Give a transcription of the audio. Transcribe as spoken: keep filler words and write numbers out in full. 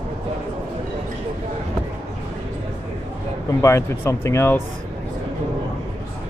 Combined with something else.